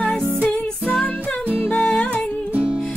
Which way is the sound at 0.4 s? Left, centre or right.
Left.